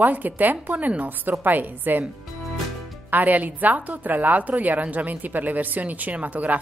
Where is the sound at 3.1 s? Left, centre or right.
Right.